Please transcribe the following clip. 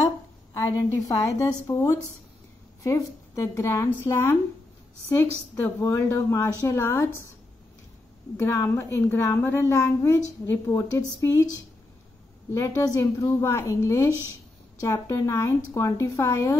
Identify the sports. Fifth, the Grand Slam. Sixth, the world of martial arts. Grammar, in grammar and language, reported speech. Let us improve our English. Chapter 9, quantifiers.